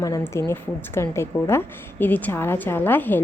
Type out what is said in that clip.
మనం తినే ఫుడ్స్ కంటే కూడా ఇది చాలా చాలా.